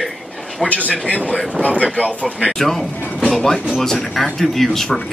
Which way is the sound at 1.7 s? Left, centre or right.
Right.